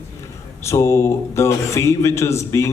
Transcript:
So the fee which is being